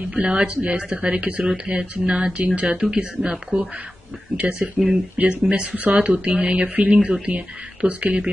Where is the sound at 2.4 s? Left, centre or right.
Right.